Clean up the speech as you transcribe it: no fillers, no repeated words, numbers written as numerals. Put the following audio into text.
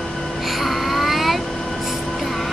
Här.